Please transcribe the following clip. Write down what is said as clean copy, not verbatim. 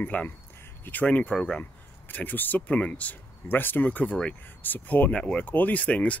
Plan, your training program, potential supplements, rest and recovery, support network, all these things.